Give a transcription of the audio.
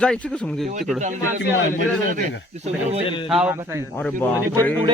जायचं कसं म्हणजे तिकडं? अरे बापरे.